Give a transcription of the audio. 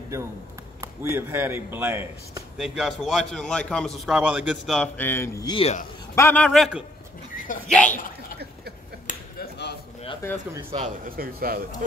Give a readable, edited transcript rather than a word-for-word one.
Doom. We have had a blast. Thank you guys for watching. Like, comment, subscribe, all that good stuff. And yeah. Buy my record. Yeah. That's awesome, man. I think that's going to be solid. That's going to be solid.